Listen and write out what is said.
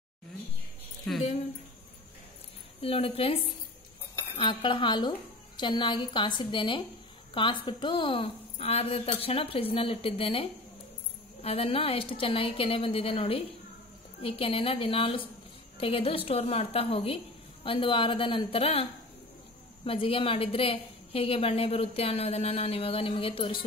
ಇಲ್ಲಿ ನೋಡಿ ಫ್ರೆಂಡ್ಸ್, ಆಕಳ ಹಾಲು ಚೆನ್ನಾಗಿ ಕಾಸಿದ್ದೇನೆ. ಕಾಸ್ಬಿಟ್ಟು ಆರಿದ ತಕ್ಷಣ ಫ್ರಿಜ್ನಲ್ಲಿ ಇಟ್ಟಿದ್ದೇನೆ. ಅದನ್ನು ಎಷ್ಟು ಚೆನ್ನಾಗಿ ಕೆನೆ ಬಂದಿದೆ ನೋಡಿ. ಈ ಕೆನೆನ ದಿನಾಲು ತೆಗೆದು ಸ್ಟೋರ್ ಮಾಡ್ತಾ ಹೋಗಿ ಒಂದು ವಾರದ ನಂತರ ಮಜ್ಜಿಗೆ ಮಾಡಿದರೆ ಹೇಗೆ ಬೆಣ್ಣೆ ಬರುತ್ತೆ ಅನ್ನೋದನ್ನು ನಾನು ಇವಾಗ ನಿಮಗೆ ತೋರಿಸುತ್ತೇನೆ.